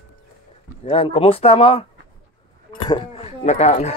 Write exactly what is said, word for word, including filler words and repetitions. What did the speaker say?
Yan, kumusta mo? Naka.